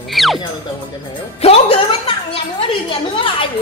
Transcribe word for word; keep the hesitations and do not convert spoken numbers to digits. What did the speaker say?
Nhau từ từ mình tìm hiểu. Không, thì vẫn nặng nhẹ nữa đi, nhẹ nữa lại.